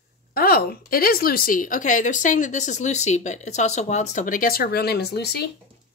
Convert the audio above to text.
Oh, it is Lucy. Okay, they're saying that this is Lucy, but it's also Wyldstyle. But I guess her real name is Lucy.